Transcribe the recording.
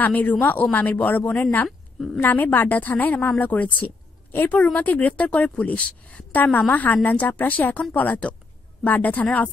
মামি রুমা ও মামির বড় বোনের নামে বাড্ডা থানায় মামলা করেছি। এরপর রুমাকে গ্রেফতার করে পুলিশ। তার মামা হান্নান চাপরাশি এখন পলাতক। বাড্ডা থানার।